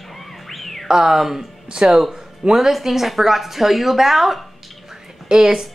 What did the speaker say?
So one of the things I forgot to tell you about is